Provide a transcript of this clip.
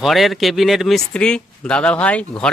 ঘরের কেবিনেট মিস্ত্রি দাদা ভাই ঘরে।